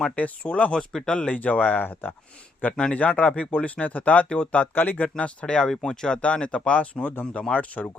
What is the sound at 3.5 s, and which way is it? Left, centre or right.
Speech, left.